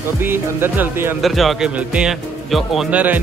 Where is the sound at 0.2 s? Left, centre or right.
Centre.